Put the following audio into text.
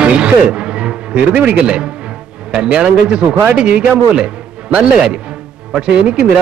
നിൽക്ക്, ധൃതി പിടിക്കല്ലേ. കല്യാണം കഴിച്ച് സുഖമായിട്ട് ജീവിക്കാൻ പോവല്ലേ, നല്ല കാര്യം. പക്ഷെ എനിക്ക്.